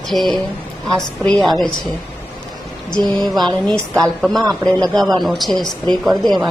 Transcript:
આ સ્પ્રે આવે છે, જે વાળની સ્કાલ્પમાં આપણે લગાવવાનો છે, સ્પ્રે કરી દેવાનો.